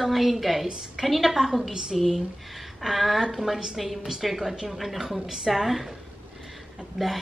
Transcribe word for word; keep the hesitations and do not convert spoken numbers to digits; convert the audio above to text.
So ngayon guys, kanina pa ako gising at umalis na yung mister ko at yung anak kong isa. At dahil